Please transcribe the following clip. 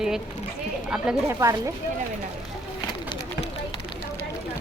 एक बिस्किट आपल्या घरी आहे पार्ले.